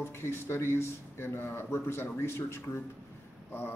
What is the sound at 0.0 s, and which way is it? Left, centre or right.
A man's voice, left.